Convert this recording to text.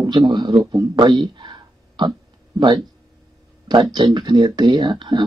អញ្ចឹងរូប8អត់បែកដាច់ចេញពីគ្នាទេ។